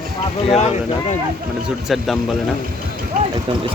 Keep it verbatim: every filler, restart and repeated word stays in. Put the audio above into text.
ইয়ে বলে না, মানে ঝুটঝাট দাম বলে না, একদম।